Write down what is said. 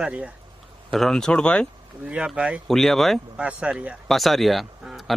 રણછોડભાઈ ઉલિયાભાઈ. ઉલિયાભાઈ પાસારિયા. પાસારિયા. હા.